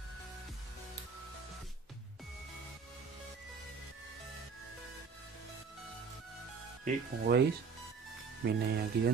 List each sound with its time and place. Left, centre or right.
6.8 s speech: right
8.5 s speech: right